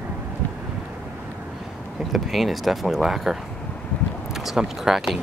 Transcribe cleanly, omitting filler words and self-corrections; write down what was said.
I think the paint is definitely lacquer. It's come cracking.